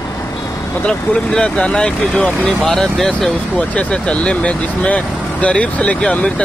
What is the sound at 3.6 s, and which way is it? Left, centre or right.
Speech, centre.